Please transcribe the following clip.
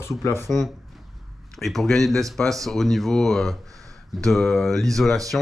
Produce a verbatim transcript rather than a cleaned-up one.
Sous plafond et pour gagner de l'espace au niveau euh, de l'isolation.